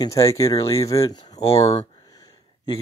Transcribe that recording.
Can take it or leave it, or you